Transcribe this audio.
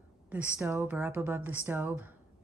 the stove or up above the stove.